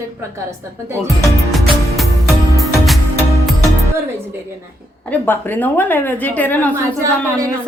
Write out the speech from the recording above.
प्रकार असतात, पण त्याची प्युअर व्हेजिटेरियन आहे. अरे बापरे, नवल आहे, व्हेजिटेरियन असून सुद्धा नॉनव्हेज.